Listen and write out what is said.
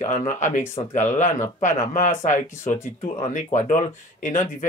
Nan Amerik Santral la, nan Panama, sa yo ki sòti tou an Ekwadò e nan divès.